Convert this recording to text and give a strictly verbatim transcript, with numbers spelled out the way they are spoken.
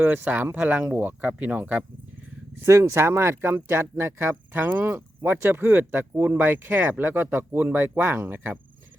อร์สามพลังบวกครับพี่น้องครับ ซึ่งสามารถกำจัดนะครับทั้งวัชพืชตระกูลใบแคบแล้วก็ตระกูลใบกว้างนะครับ